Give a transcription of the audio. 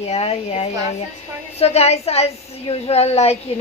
Yeah. So guys, as usual, like, you